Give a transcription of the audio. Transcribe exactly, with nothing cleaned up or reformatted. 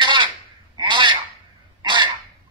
Karaan? Maya, maya.